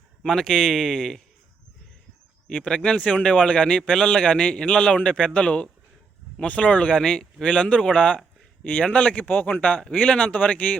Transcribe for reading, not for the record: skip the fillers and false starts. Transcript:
మనకి ఈ ప్రెగ్నెన్సీ ఉండేవాళ్ళు కానీ, పిల్లలు కానీ, ఇళ్ళల్లో ఉండే పెద్దలు, ముసలోళ్ళు కానీ వీళ్ళందరూ కూడా ఈ ఎండలకి పోకుండా వీలైనంత వరకు.